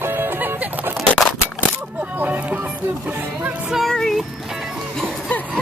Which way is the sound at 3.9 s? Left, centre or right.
Centre.